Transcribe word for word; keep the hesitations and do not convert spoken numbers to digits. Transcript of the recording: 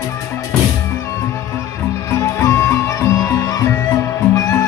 (no speech)